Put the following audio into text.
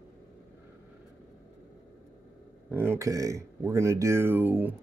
Okay, we're going to do